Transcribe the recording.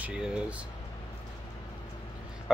She is.